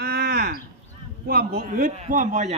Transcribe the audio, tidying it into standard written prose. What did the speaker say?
ความบ่อึด ความบ่อย